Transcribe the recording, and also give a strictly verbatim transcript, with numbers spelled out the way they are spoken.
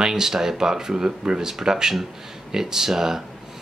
Mainstay of Berks River's production. It's uh,